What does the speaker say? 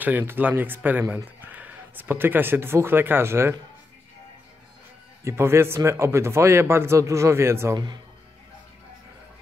To dla mnie eksperyment. Spotyka się dwóch lekarzy i powiedzmy obydwoje bardzo dużo wiedzą.